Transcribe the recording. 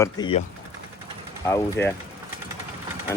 વર્તી ગયો. આવું છે.